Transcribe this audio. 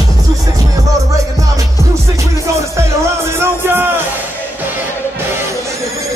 2-6 we enroll the Reaganomics. 2-6 we to go to state of ramen. Oh God.